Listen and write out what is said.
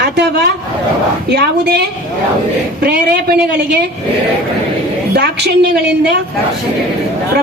ಅಥವಾ ಯಾವುದೇ ಪ್ರೇರೇಪಣೆಗಳಿಗೆ ದಾಕ್ಷಿಣ್ಯಗಳಿಂದ.